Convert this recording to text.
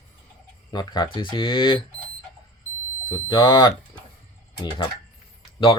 น็อตขาดซื่อๆสุดยอด นี่ครับ ดอก